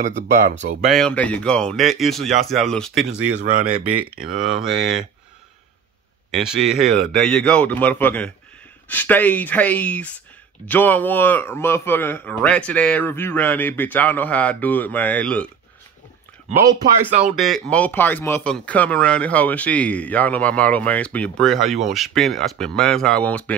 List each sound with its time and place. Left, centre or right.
0.0 s speech: right
0.8 s speech: centre
4.4 s speech: centre
6.3 s a man's voice: centre
17.2 s speech: centre